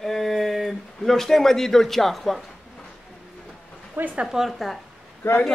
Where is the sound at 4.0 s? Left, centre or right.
Right.